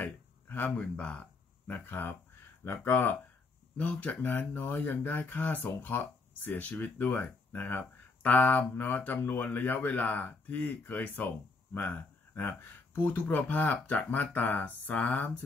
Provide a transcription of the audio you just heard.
50,000 บาทนะครับ แล้วก็ นอกจากนั้นเนาะยังได้ค่าสงเคราะห์เสียชีวิตด้วยนะครับ ตามเนาะจำนวนระยะเวลาที่เคยส่งมานะครับผู้ทุพพลภาพจากมาตรา